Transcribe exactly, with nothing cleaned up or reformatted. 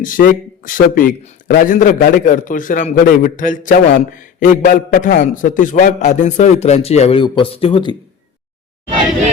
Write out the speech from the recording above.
शेख शफीक, राजेंद्र गाडेकर, तुळशीराम गडे, विठ्ठल चव्हाण, इकबाल पठाण, सतीश वाघ आदींसह इतरांची यावेळी उपस्थिती होती.